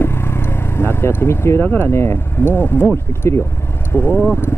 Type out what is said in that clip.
夏休み中だからね、もう人来てるよ。おお。